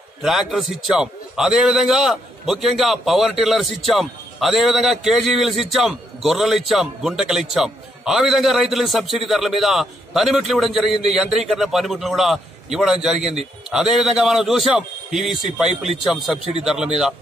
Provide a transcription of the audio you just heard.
Tractors ఇచ్చాం. అదేవిధంగా ముఖ్యంగా పవర్ టిల్లర్స్ ఇచ్చాం. అదేవిధంగా కేజీ వీల్స్ ఇచ్చాం, గొర్రెలు ఇచ్చాం, గుంటకలు ఇచ్చాం. ఆ విధంగా రైతులకు సబ్సిడీ ధరల మీద పనిముట్లు ఇవ్వడం జరిగింది. యంత్రీకరణ పనిముట్లు కూడా ఇవ్వడం జరిగింది. అదేవిధంగా మనం చూసాం, పీవీసీ పైపులు ఇచ్చాం సబ్సిడీ ధరల మీద.